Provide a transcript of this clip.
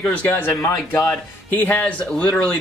Guys, and my god, he has literally